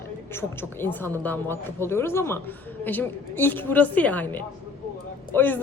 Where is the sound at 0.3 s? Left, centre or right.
Centre.